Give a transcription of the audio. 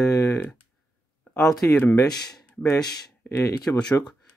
6,25, 5, 2,5.